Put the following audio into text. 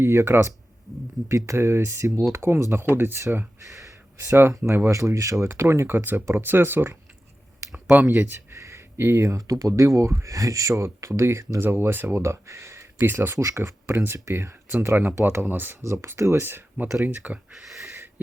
І якраз під цим лотком знаходиться вся найважливіша електроніка, це процесор, пам'ять і тупо диво, що туди не залилася вода. Після сушки, в принципі, центральна плата у нас запустилась, материнська.